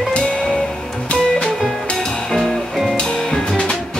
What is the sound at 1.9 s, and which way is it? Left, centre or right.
Music, centre.